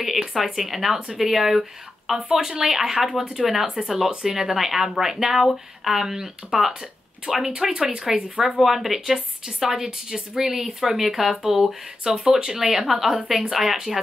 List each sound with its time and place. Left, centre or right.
0.0 s a sound: centre
0.6 s speech: centre
3.3 s speech: centre
3.6 s speech: centre
7.6 s speech: right
8.5 s speech: centre